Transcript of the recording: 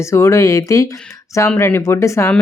சூடம் ஏற்றி சாம்பிராணி போட்டு சாமி.